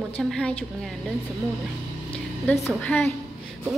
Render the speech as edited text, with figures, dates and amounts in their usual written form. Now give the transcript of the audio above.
120.000 đơn số 1 này. Đơn số 2 cũng.